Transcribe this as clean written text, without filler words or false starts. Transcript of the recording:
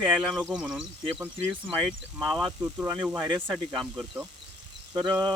यायला नको म्हणून ते पण थ्रिप्स, माईट, मावा, तुडतुड आणि व्हायरससाठी काम करतं. तर.